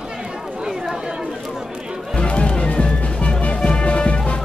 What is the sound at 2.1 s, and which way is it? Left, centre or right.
Music, left.